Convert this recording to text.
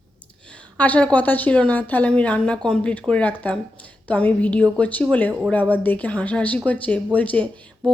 আসার কথা ছিল না, তাহলে আমি রান্না কমপ্লিট করে রাখতাম। তো আমি ভিডিও করছি বলে ওরা আবার দেখে হাসাহাসি করছে, বলছে।